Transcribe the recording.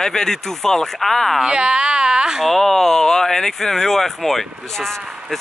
Heb jij die toevallig aan? Ja. Oh, en ik vind hem heel erg mooi. Dus dat is